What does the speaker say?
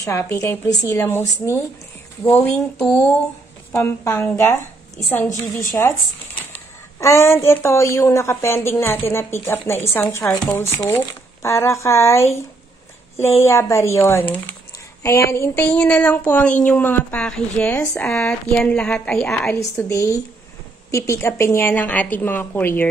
Shopee kay Priscilla Musni going to Pampanga, isang GB Shots. And ito yung nakapending natin na pick up na isang charcoal soap para kay Leia Barion. Ayan, intayin nyo na lang po ang inyong mga packages at yan lahat ay aalis today. Pipick upin yan ng ating mga courier.